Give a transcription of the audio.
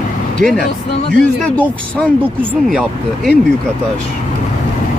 Genel %99'un yaptığı en büyük hata şu.